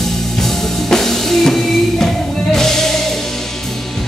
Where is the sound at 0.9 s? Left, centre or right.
Centre.